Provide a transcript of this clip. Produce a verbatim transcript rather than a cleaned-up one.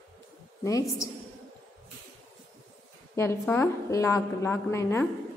Next L for lock. லாக்னா என்ன?